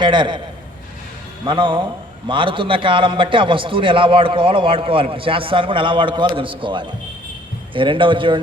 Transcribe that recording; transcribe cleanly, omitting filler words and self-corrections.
మాట్లాడారు. మనం మారుతున్న కాలం బట్టి ఆ వస్తువుని ఎలా వాడుకోవాలో వాడుకోవాలి. శాస్త్రాన్ని కూడా ఎలా వాడుకోవాలో తెలుసుకోవాలి. రెండవ చూడండి.